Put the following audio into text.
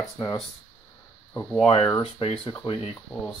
Rat's nest of wires basically equals